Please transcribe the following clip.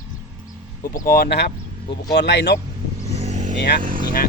อุปกรณ์นะครับ อุปกรณ์ไล่นก นี่ฮะนี่ฮะ